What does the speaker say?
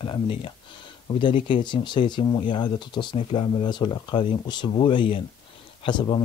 الأمنية. وبذلك سيتم إعادة تصنيف العمالات والأقاليم أسبوعيا حسب.